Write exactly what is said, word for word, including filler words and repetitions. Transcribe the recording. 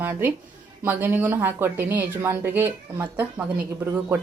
ಮಾಡಿರಿ. ಮಗನಿಗೂ ಹಾಕೊಟ್ಟಿನಿ, ಯಜಮಾನ್ರಿಗೆ ಮತ್ತು ಮಗನಿಗಿಬ್ರಿಗೂ ಕೊಟ್ಟು.